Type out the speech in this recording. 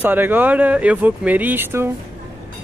Agora, eu vou comer isto.